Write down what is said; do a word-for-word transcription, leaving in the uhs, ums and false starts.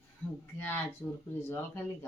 গা জোর করে জল খালি।